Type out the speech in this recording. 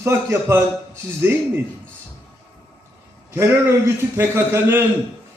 İttifak yapan siz değil miydiniz? Terör örgütü PKK'nın